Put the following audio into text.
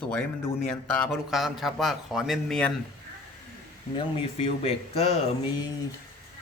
สวยมันดูเนียนตาเพราะลูกค้ากำชับว่าขอเนียนๆต้องมีฟิวส์เบรกเกอร์มี